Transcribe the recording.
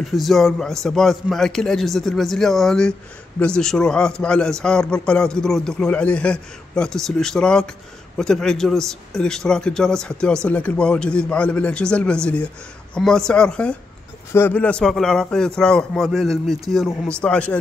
التلفزيون، مع الثبات، مع كل أجهزة المنزلية. أنا منزل شروحات مع الأسعار بالقناة، تقدرون تدخلون عليها. ولا تنسوا الاشتراك وتفعيل جرس الاشتراك الجرس حتى يوصل لك ما هو جديد بعالم الأجهزة المنزلية. أما سعرها فبالأسواق العراقية تراوح ما بين 215.